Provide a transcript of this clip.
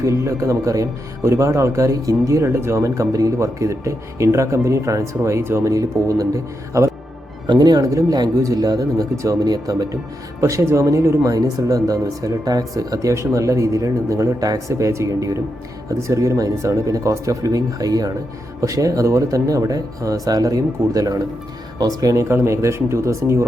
ഫീൽഡിലൊക്കെ നമുക്കറിയാം, ഒരുപാട് ആൾക്കാർ ഇന്ത്യയിലുള്ള ജർമ്മൻ കമ്പനിയിൽ വർക്ക് ചെയ്തിട്ട് ഇൻട്രാ കമ്പനി ട്രാൻസ്ഫറുമായി ജർമ്മനിയിൽ പോകുന്നുണ്ട്. അവർ അങ്ങനെയാണെങ്കിലും ലാംഗ്വേജ് ഇല്ലാതെ നിങ്ങൾക്ക് ജർമ്മനി എത്താൻ പറ്റും. പക്ഷേ ജർമ്മനിയിൽ ഒരു മൈനസ് ഉള്ളത് എന്താണെന്ന് വെച്ചാൽ ടാക്സ് അത്യാവശ്യം നല്ല രീതിയിൽ നിങ്ങൾ ടാക്സ് പേ ചെയ്യേണ്ടി വരും. അത് ചെറിയൊരു മൈനസാണ്. പിന്നെ cost of living high ആണ്. പക്ഷേ അതുപോലെ തന്നെ അവിടെ സാലറിയും കൂടുതലാണ്. ഓസ്ട്രേലിയനേക്കാളും ഏകദേശം 2000 യൂറോ.